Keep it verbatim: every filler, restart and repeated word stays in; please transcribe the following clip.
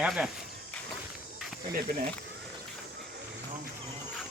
ครับเนี่ย ช่างเด็ดไปไหน